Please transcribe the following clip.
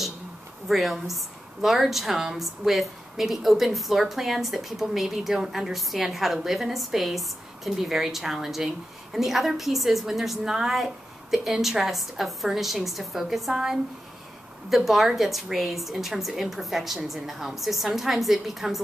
Rooms, large homes with maybe open floor plans that people maybe don't understand how to live in a space can be very challenging. And the other piece is when there's not the interest of furnishings to focus on, the bar gets raised in terms of imperfections in the home. So sometimes it becomes